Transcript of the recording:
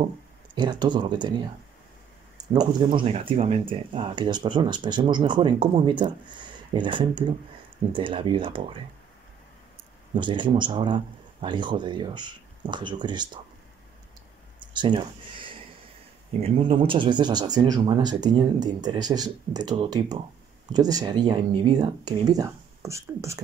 Era todo lo que tenía. No juzguemos negativamente a aquellas personas, pensemos mejor en cómo imitar el ejemplo de la viuda pobre. Nos dirigimos ahora al Hijo de Dios, a Jesucristo. Señor, en el mundo muchas veces las acciones humanas se tiñen de intereses de todo tipo. Yo desearía en mi vida que mi vida, pues que